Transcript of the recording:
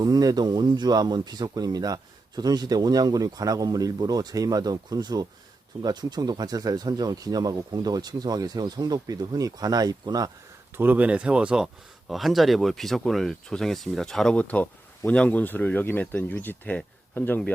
읍내동 온주아문 비석군입니다. 조선시대 온양군의 관아 건물 일부로 재임하던 군수 과 충청도 관찰사를 선정을 기념하고 공덕을 칭송하게 세운 성덕비도 흔히 관아 입구나 도로변에 세워서 한자리에 모여 비석군을 조성했습니다. 좌로부터 온양군수를 역임했던 유지태 선정비,